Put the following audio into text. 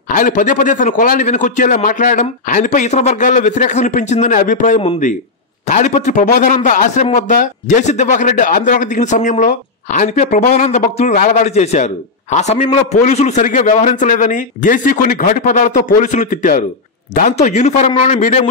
ఆయన పదే పదే తన కులాన్ని వెనుకొచ్చేలా మాట్లాడడం ఆయనపై ఇతర వర్గాల్లో వ్యతిరేకతను పెంచిందనే అభిప్రాయం ఉంది. తాడిపత్రి ప్రబోధానంద ఆశ్రమం వద్ద జేసీ దివాకర్ రెడ్డి ఆందోళనకు దిగిన సమయంలో ఆయనపై ప్రబోధానంద భక్తులు రాళ్లదాడి చేశారు. ఆ సమయంలో పోలీసులు సరిగ్గా వ్యవహరించలేదని జేసీ కొన్ని ఘాటు పదాలతో పోలీసులు తిట్టారు. దాంతో యూనిఫారంలోనే మీడియా